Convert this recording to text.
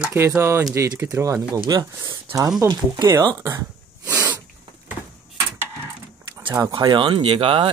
이렇게 해서 이제 이렇게 들어가는 거고요. 자, 한번 볼게요. 자, 과연 얘가